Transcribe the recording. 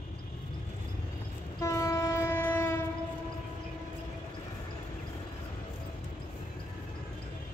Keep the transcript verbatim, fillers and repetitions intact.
(no speech)